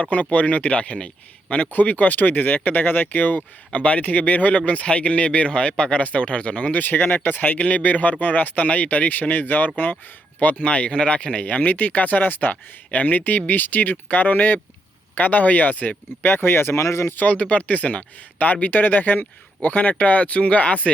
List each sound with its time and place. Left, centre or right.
0.0 s speech: left
1.7 s speech: left
3.7 s speech: left
6.7 s speech: left
7.6 s speech: left
10.6 s speech: left
11.4 s speech: left
16.2 s speech: left
17.2 s speech: left